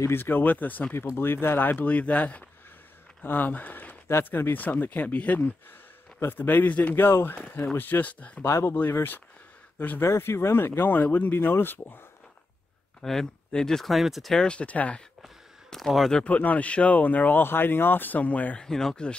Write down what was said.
Babies go with us. Some people believe that. I believe that. That's going to be something that can't be hidden. But if the babies didn't go and it was just the Bible believers, there's a very few remnant going. It wouldn't be noticeable. Right? They just claim it's a terrorist attack, or they're putting on a show and they're all hiding off somewhere, you know, because they're